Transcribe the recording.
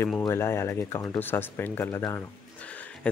Remove වෙලා එයාලගේ account එක සස්පෙන්ඩ් කරලා දානවා.